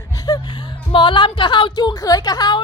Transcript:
หมอลำกับเฮาจูงเขยกับเฮา